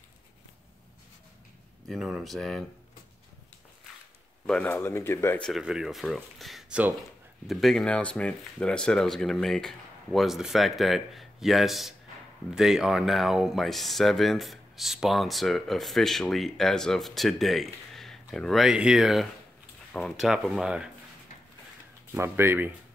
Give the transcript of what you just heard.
You know what I'm saying? But now let me get back to the video for real. So the big announcement that I said I was going to make was the fact that, yes, they are now my 7th sponsor officially as of today. And right here on top of my baby,